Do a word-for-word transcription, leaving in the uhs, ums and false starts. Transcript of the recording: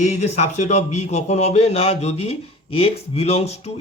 Is a subset of B কখন হবে না যদি x belongs to.